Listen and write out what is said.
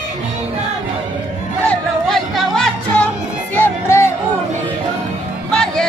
Pueblo Huaycahuacho, siempre unido. Valle.